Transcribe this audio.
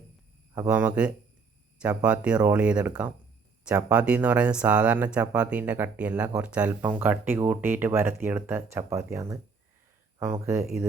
അപ്പോൾ നമുക്ക് ചപ്പാത്തി റോൾ ചെയ്തെടുക്കാം. ചപ്പാത്തി എന്ന് പറയുന്നത് സാധാരണ ചപ്പാത്തീന്റെ കട്ടിയല്ല, കുറച്ചല്പം കട്ടി കൂട്ടിയിട്ട് പരത്തിയെടുത്ത ചപ്പാത്തിയാണ്. നമുക്ക് ഇത്.